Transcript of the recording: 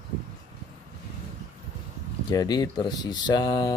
Jadi tersisa